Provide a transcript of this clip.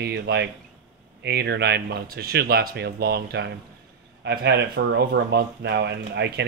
Like 8 or 9 months. It should last me a long time. I've had it for over a month now, and I can't